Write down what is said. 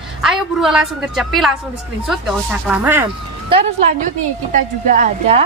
Ayo buruan langsung gercepi, langsung di screenshot, gak usah kelamaan. Terus lanjut nih, kita juga ada.